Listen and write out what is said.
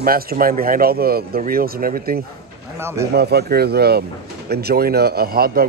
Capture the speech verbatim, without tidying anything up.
Mastermind behind all the, the reels and everything. This motherfucker is um, enjoying a, a hot dog.